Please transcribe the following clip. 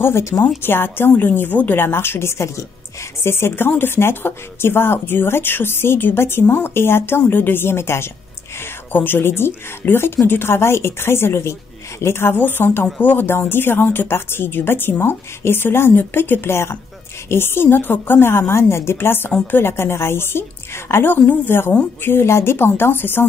Revêtement qui a atteint le niveau de la marche d'escalier. C'est cette grande fenêtre qui va du rez-de-chaussée du bâtiment et atteint le deuxième étage. Comme je l'ai dit, le rythme du travail est très élevé. Les travaux sont en cours dans différentes parties du bâtiment et cela ne peut que plaire. Et si notre caméraman déplace un peu la caméra ici, alors nous verrons que la dépendance sans